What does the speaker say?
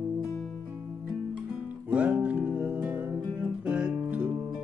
Guarda il mio petto.